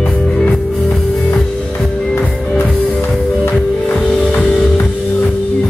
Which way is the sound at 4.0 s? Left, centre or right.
Centre.